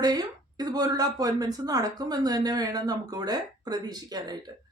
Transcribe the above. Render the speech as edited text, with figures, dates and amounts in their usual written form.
ഇതുപോലുള്ള അപ്പോയിന്റ്മെന്റ്സ് നടക്കുമെന്ന് തന്നെ വേണം നമുക്കിവിടെ പ്രതീക്ഷിക്കാനായിട്ട്.